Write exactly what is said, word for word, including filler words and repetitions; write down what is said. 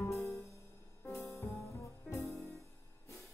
(no speech)